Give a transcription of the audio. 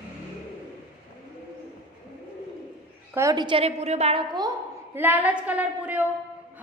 કયો ટીચરે પૂર્યો બાળકો? લાલ જ કલર પૂર્યો.